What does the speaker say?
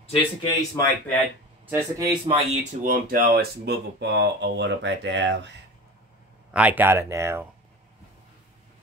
Just in case my YouTube window is movable a little bit there. I got it now.